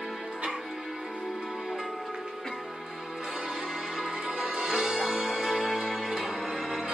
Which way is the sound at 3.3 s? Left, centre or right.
Centre.